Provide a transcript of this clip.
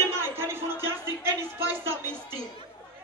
The mic, and if you can't sing any Spice and Misty.